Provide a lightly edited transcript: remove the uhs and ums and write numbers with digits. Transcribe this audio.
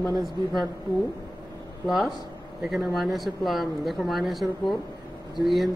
Minus B ভাগ two plus এখানে মাইনাসে প্লাস, দেখো মাইনাসের উপর যদি এন।